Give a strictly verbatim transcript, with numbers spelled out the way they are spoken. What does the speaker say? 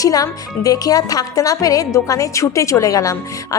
ছিলাম, দেখে আর থাকতে না পেরে দোকানে ছুটে চলে গেলাম। আর।